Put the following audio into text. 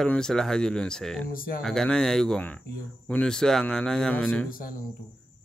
Misla hazil unsayayn. A ga na ɲa yigo ŋa. Unusa ŋa na ɲa meni.